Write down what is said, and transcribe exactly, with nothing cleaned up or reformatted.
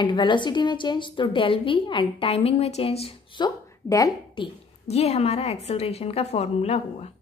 And velocity में change तो del we and timing में change so del T. ये हमारा एक्सेलरेशन का फॉर्मूला हुआ।